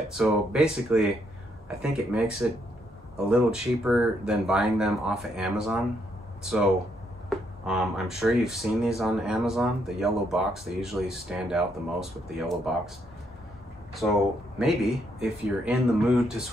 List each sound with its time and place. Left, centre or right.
0.2 s speech: centre
7.2 s speech: centre
13.9 s speech: centre